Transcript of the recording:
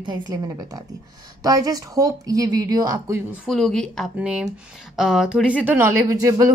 था इसलिए मैंने बता दिया। तो I just hope ये वीडियो आपको यूज़फुल होगी, आपने थोड़ी सी तो नॉलेजेबल।